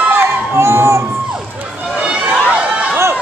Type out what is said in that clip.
All right.